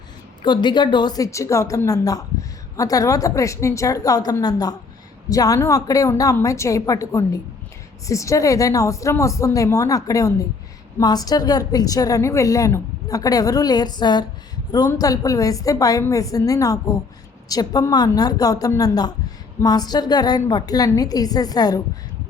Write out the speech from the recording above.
కొద్దిగా డోస్ ఇచ్చి గౌతమ్ నందా. ఆ తర్వాత ప్రశ్నించాడు గౌతమ్ నందా. జాను అక్కడే ఉండి అమ్మాయి చేయి పట్టుకుంది. సిస్టర్ ఏదైనా అవసరం వస్తుందేమో అని అక్కడే ఉంది. మాస్టర్ గారు పిలిచారని వెళ్ళాను. అక్కడ ఎవరూ లేరు సార్. రూమ్ తలుపులు వేస్తే భయం వేసింది నాకు. చెప్పమ్మా అన్నారు గౌతమ్ నందా. మాస్టర్ గారు ఆయన బట్టలన్నీ తీసేశారు.